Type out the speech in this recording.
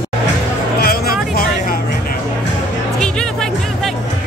I only have a party hat right now. Can you do the thing? Do the thing.